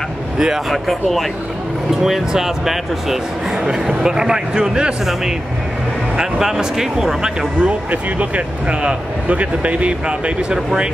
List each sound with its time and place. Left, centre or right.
0.7 s speech: centre
6.1 s speech: centre
7.6 s speech: right